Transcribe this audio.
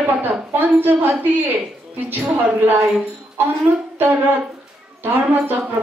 पटक पञ्चभद्दीय भिक्षुहरूलाई अनुत्तर धर्मचक्र।